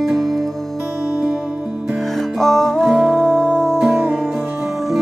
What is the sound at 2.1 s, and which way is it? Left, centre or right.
Music, centre.